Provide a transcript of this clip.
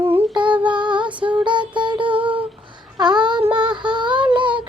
వైకుంఠవాసుడతడు ఆ మహాలక్ష్మి.